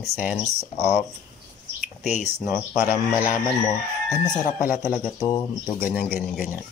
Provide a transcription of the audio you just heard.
Sense of taste, no? Para malaman mo, ay, masarap pala talaga to, ito, ganyan, ganyan, ganyan.